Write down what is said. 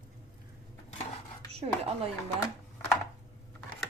Şöyle alayım ben.